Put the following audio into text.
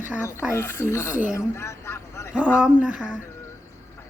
นะคะไฟสีเสียง พร้อมนะคะ